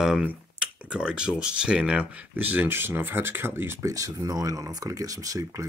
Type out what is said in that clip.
Got our exhausts here. Now, this is interesting. I've had to cut these bits of nylon. I've got to get some super glue.